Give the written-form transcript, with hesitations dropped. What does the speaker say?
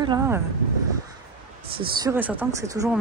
Là, c'est sûr et certain que c'est toujours